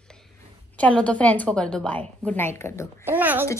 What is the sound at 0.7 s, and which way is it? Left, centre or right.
A woman's voice, centre.